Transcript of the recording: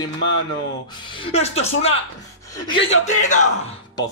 Mano. ¡Esto es una guillotina!